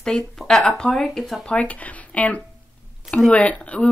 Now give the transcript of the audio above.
A park. It's a park, and we were.